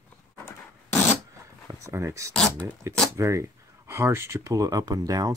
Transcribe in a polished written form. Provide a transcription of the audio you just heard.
Let's unextend it. It's very harsh to pull it up and down,